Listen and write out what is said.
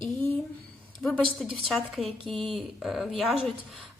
І вибачте, дівчатка, які в'яжуть.